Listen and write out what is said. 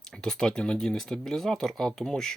Достатньо надійний стабілізатор, а тому, що